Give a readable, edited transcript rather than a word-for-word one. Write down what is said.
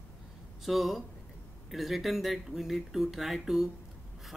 So it is written that we need to try to